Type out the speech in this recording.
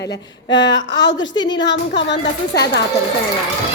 Elə. Alqışlayın İlhamın komandasını, sənə dağıtırım, sən elə.